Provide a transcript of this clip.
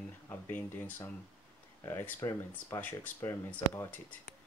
I've been doing some experiments, partial experiments about it.